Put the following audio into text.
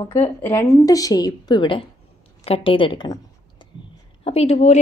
നമുക്ക് രണ്ട് ഷേപ്പ് ഇവിടെ കട്ട് ചെയ്തെടുക്കണം. അപ്പോൾ ഇതുപോലെ.